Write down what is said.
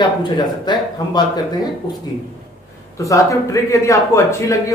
क्या पूछा जा सकता है, हम बात करते हैं उसकी। तो साथियों, ट्रिक यदि आपको अच्छी लगी।